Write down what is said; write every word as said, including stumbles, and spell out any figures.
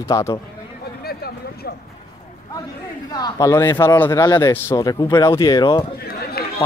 Risultato. Pallone in fallo laterale adesso, recupera Autiero.